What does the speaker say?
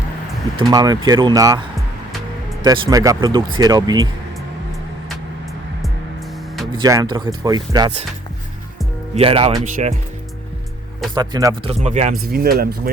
I tu mamy Pieruna. Też mega produkcję robi. No, widziałem trochę twoich prac. Jarałem się. Ostatnio nawet rozmawiałem z Winylem, z